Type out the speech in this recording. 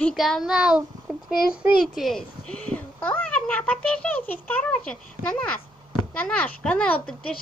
Канал, подпишитесь. Ладно, подпишитесь, короче, на нас, на наш канал подпишитесь.